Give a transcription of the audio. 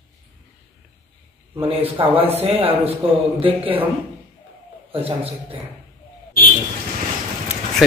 माने उसका आवाज़ से और उसको देख के हम पहचान सकते हैं।